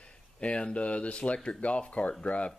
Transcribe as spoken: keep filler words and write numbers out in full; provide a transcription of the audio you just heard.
And uh, this electric golf cart drive.